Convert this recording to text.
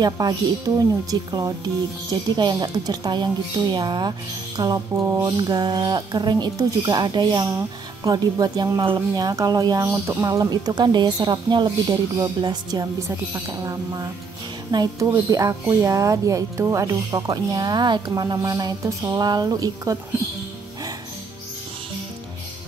Tiap pagi itu nyuci klodi, jadi kayak nggak kejar tayang gitu ya. Kalaupun nggak kering itu juga ada yang klodi buat yang malamnya. Kalau yang untuk malam itu kan daya serapnya lebih dari 12 jam, bisa dipakai lama. Nah itu baby aku ya, dia itu aduh pokoknya kemana-mana itu selalu ikut.